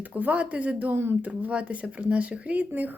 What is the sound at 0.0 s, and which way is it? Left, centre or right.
Speech, right.